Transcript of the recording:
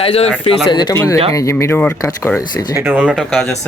Size হবে free size. এটার মধ্যে দেখেন এই যে মিরর ওয়ার্ক কাজ করা হয়েছে, এই যে। এটার অন্যটা কাজ আছে।